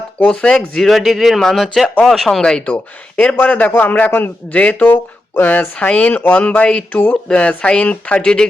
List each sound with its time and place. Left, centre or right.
0.2 s speech: centre
0.5 s speech: centre
3.4 s speech: left